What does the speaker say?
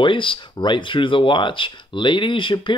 Voice right through the watch. Ladies, your